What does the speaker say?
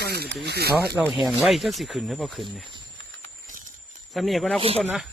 เพราะเราแห้งไว้จักสิขึ้นหรือบ่ขึ้นเนี่ย ส่ำนี้ก็นะคุณต้นนะ